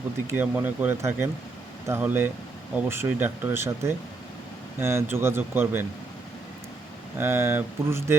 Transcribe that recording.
প্রতিক্রিয়া মনে করে থাকেন তাহলে অবশ্যই ডাক্তারের সাথে যোগাযোগ করবেন। পুরুষদের।